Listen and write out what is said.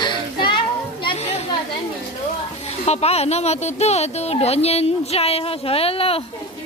Họ bảo nó mà tôi đùa nhân trai họ sợ lâu.